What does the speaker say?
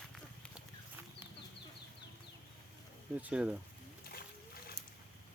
ছেড়ে দাও।